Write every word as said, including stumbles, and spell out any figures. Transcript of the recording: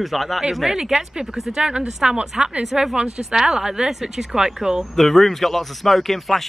Like that, it really it? Gets people because they don't understand what's happening, so everyone's just there like this, which is quite cool. The room's got lots of smoking, flashing.